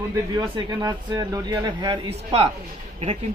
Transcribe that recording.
Viewers, এখানে আছে লরিয়ালের hair spa, এটা কিন্তু।